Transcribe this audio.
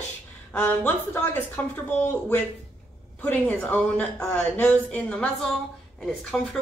Once the dog is comfortable with putting his own nose in the muzzle and is comfortable.